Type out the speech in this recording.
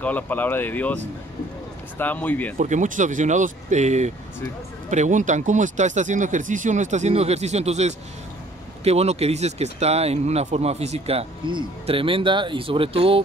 La palabra de Dios. Está muy bien. Porque muchos aficionados preguntan, ¿cómo está? ¿Está haciendo ejercicio? ¿No está haciendo ejercicio? Entonces, qué bueno que dices que está en una forma física tremenda y sobre todo.